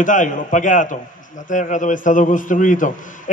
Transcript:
Proprietario, l'ho pagato, la terra dove è stato costruito.